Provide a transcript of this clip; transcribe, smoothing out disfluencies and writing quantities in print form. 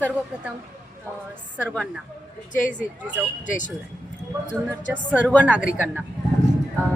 सर्वप्रथम सर्वांना जय जिजाऊ, जय शिवराय. जुन्नरच्या सर्व नागरिकांना.